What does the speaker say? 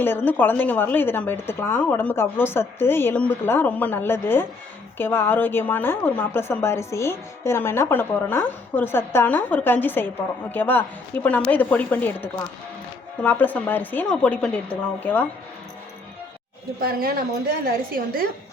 இருந்து குழந்தைங்க வரல இது நம்ம எடுத்துக்கலாம். உடம்புக்கு அவ்வளோ சத்து, எலும்புக்கெலாம் ரொம்ப நல்லது. ஓகேவா? ஆரோக்கியமான ஒரு மாப்பிள்ளை சம்பா அரிசி. இதை நம்ம என்ன பண்ண போகிறோன்னா ஒரு சத்தான ஒரு கஞ்சி செய்ய போகிறோம். ஓகேவா? இப்போ நம்ம இதை பொடி பண்ணி எடுத்துக்கலாம். இந்த மாப்பிள்ளை சம்பா அரிசியை நம்ம பொடி பண்ணி எடுத்துக்கலாம். ஓகேவா? இது பாருங்கள், நம்ம வந்து அந்த அரிசியை வந்து